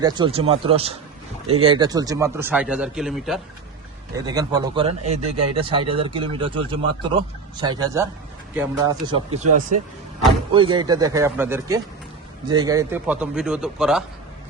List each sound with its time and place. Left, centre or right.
0.0 s a man's voice: centre
4.1 s a man's voice: centre
10.5 s a man's voice: centre